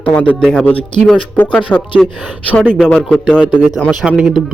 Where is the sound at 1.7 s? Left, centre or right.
Left.